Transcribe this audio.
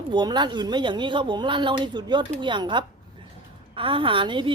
ผม ร้านอื่นไม่อย่างนี้ครับผม ร้านเรานี่สุดยอดทุกอย่างครับ อาหารนี่พี่